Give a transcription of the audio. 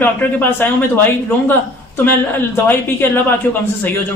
Doctor के पास आया हूँ, मैं दवाई लूंगा तो मैं दवाई पी के अल्लाह पाक के हुक्म से सही हो जाऊँ।